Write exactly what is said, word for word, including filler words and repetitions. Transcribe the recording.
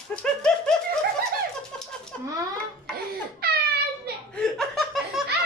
Huh?